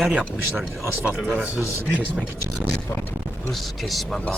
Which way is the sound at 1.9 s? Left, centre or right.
Right.